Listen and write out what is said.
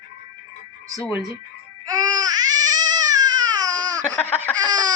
શું બોલજે?